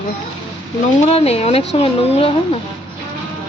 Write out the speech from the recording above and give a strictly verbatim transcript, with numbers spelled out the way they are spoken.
নোংরা নেই, অনেক সময় নোংরা হয় না।